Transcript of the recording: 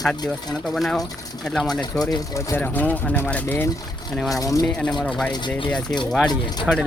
7 દિવસ નહોતો બનાવ્યો, એટલા માટે સોરી. તો અત્યારે હું અને મારા બેન અને મારા મમ્મી અને મારો ભાઈ જઈ રહ્યા છીએ વાડીએ ખડ.